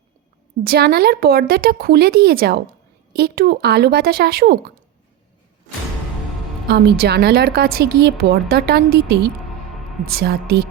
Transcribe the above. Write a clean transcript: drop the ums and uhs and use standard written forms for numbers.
জানালার পর্দাটা খুলে দিয়ে যাও, একটু আলো বাতাস আসুক। আমি জানালার কাছে গিয়ে পর্দা টান দিতেই যা।